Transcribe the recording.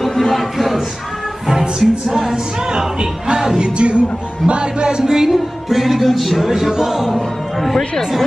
Like us, that suits us. How do you do? Mighty pleasant greeting, pretty good sure as you're born. Where's your?